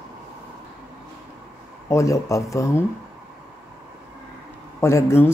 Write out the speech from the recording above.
Olha o pavão. Olha a ganso.